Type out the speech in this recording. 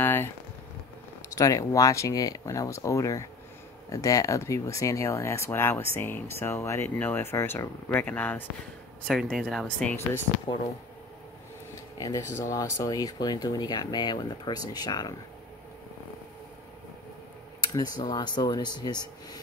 I started watching it when I was older, that other people were seeing hell, and that's what I was seeing. So I didn't know at first or recognize certain things that I was seeing. So this is a portal, and this is a lost soul he's pulling through when he got mad when the person shot him. And this is a lost soul, and this is his.